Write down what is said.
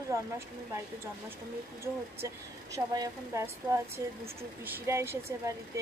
জন্মাষ্টমী, বাড়িতে জন্মাষ্টমীর পুজো হচ্ছে, সবাই এখন ব্যস্ত আছে। দুষ্টুর পিসিরা এসেছে বাড়িতে।